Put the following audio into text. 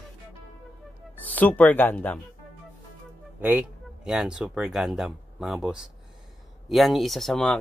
Super Gundam. Okay? Yan, Super Gundam, mga boss. Yan yung isa sa mga